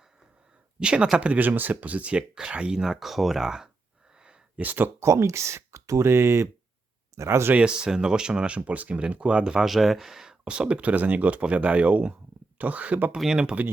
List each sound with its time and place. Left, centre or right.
0.8 s speech: centre
4.2 s a sound: centre
4.6 s speech: right
4.9 s speech: right
7.6 s speech: centre
9.6 s speech: centre
10.4 s speech: right
13.1 s speech: centre
13.4 s speech: right